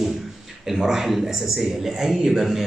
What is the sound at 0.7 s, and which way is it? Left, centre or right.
A man's voice, centre.